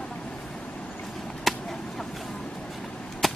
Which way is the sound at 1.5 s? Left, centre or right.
Centre.